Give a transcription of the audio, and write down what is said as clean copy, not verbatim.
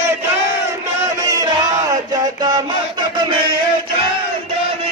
चंद विराजत मस्तक में चंद।